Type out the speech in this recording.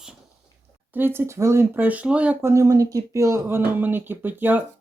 30 хвилин пройшло, як вони в мене кипіло, воно в мене кипить. Я